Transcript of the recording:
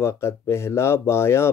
वक़्त पहला बायां।